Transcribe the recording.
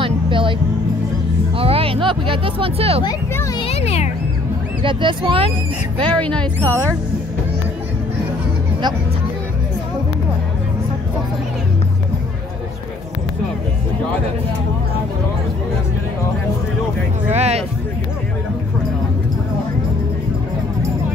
Billy. All right, and look, we got this one too. What's Billy in there? We got this one. Very nice color. Nope. All right.